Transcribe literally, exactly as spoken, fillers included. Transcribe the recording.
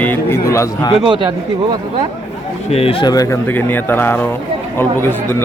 ঈদ, ঈদুল আজহা, সেই হিসাবে এখান থেকে নিয়ে তারা আরো অল্প কিছুদিন।